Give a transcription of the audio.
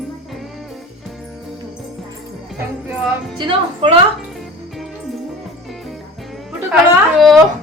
Thank you. Chino, ಕೊಡೋ. ಊಟ ಕೊಡೋ.